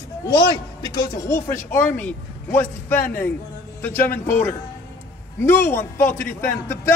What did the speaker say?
Why? Because the whole French army was defending the German border. No one thought to defend the